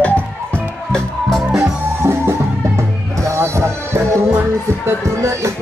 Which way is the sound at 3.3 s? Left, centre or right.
Right.